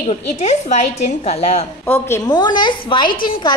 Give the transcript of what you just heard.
Good. It is white in color. Okay, moon is white in color.